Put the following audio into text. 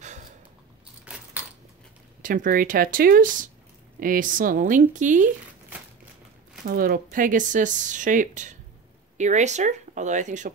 Temporary tattoos, a slinky, a little Pegasus-shaped eraser, although I think she'll